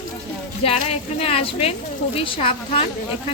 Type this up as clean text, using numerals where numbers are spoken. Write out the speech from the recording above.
যারা এখানে আসবেন খুবই সাবধান। এখানে।